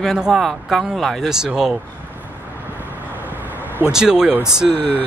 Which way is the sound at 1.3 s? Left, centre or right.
Centre.